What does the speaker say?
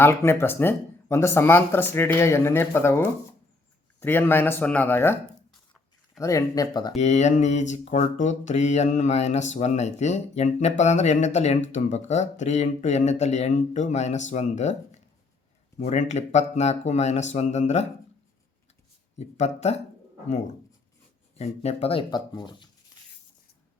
ನಾಲ್ಕನೇ ಪ್ರಶ್ನೆ, ಒಂದು ಸಮಾಂತರ ಶ್ರೇಣಿಯ ಎನ್ನನೇ ಪದವು 3n - 1 ಆದಾಗ, ಅಂದರೆ ಎಂಟನೇ ಪದ, a n is equal to 3n - 1 ಐತಿ. ಎಂಟನೇ ಪದ ಅಂದ್ರೆ ಎನ್ ಇದ್ದಲ್ಲಿ ಎಂಟು ತುಂಬಬೇಕು. Three into N ಇದ್ದಲ್ಲಿ ಎಂಟು ಮೈನಸ್ ಒಂದು, ಮೂರೆಂಟ್ಲಿ 24 ಮೈನಸ್ ಒಂದು ಅಂದ್ರೆ 23. ಎಂಟನೇ ಪದ 23.